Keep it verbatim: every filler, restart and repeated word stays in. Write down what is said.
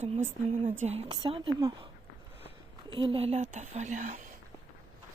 Ми з ними іноді як сядемо і ля-ля та фаля.